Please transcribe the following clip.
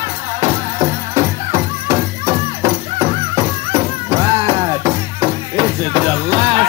Right. This is the last.